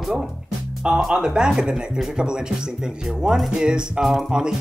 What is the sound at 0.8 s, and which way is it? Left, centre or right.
Speech, centre.